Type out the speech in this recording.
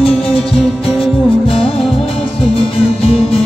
છે કરુણા સુનજો.